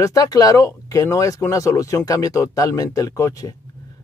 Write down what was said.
Pero está claro que no es que una solución cambie totalmente el coche.